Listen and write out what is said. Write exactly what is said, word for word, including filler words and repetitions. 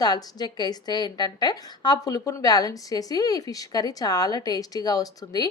దాల్చిన చెక్క వేస్తే ఏంటంటే ఆ పులుపుని బ్యాలెన్స్ చేసి ఫిష్ కర్రీ చాలా టేస్టీగా వస్తుంది.